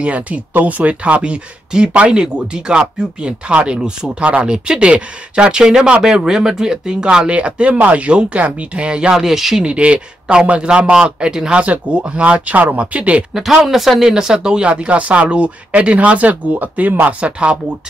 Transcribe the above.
အထိသုံးစွဲထားပြီး ဒီပိုင်းတွေကိုအဓိကပြုပြင်ထားတယ်လို့ဆိုထားတာလည်းဖြစ်တယ်။ကြာချိန်ထဲမှာပဲ Real Madrid အသင်းကလည်းအသင်းမှာရုန်းကန်ပြီးဒဏ်ရာရလျက်ရှိနေတဲ့တောင်ပံကစားသမား Eden Hazard ကိုအငှားချတော့မှာဖြစ်တယ်။2022-23ရာသီကစလို့ Eden Hazard ကိုအသင်းမှာဆက်ထားဖို့